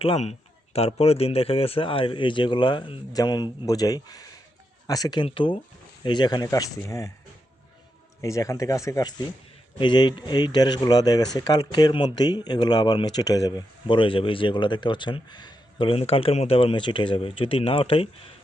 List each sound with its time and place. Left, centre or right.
0.0 s speech: left
8.2 s speech: centre